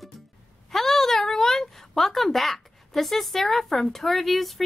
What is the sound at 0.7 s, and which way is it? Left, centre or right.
A child's voice, centre.